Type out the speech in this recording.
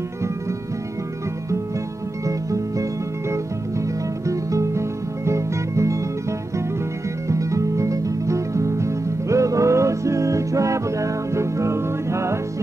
Well, those who travel down the road have